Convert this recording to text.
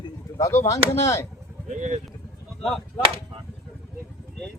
দাদু ভাঙছে নাই।